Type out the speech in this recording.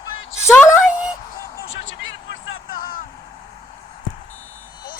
Şalay. Bomboş açı, bir fırsat daha.